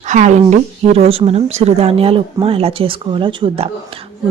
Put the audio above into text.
Hi అండి, ఈరోజు మనం సిరిధాన్యాల ఉప్మా ఎలా చేసుకోవాలో చూద్దాం.